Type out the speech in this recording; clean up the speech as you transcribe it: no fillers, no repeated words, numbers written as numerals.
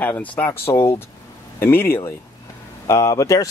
Have in stock sold immediately. But there's